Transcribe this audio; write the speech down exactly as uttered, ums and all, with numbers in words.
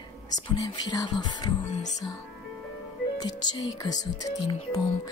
Spune-mi, firavă frunză, de ce ai căzut din pom?